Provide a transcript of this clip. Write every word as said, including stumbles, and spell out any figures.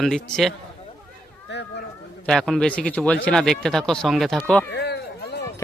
দিচ্ছে। তো এখন বেশি কিছু বলছি না, দেখতে থাকো, সঙ্গে থাকো।